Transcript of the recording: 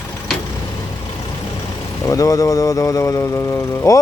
Давай, давай, давай, давай, давай, давай, давай, давай.